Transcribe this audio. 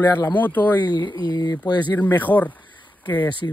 La moto y puedes ir mejor que si